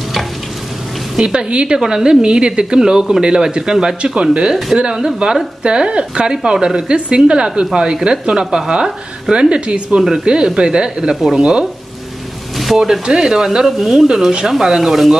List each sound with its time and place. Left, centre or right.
1.1 s a woman's voice: centre
1.5 s speech: right
1.8 s speech: centre
4.5 s speech: centre
4.7 s speech: centre
12.5 s speech: centre